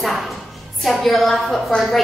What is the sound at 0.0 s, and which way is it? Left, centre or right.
Music, centre.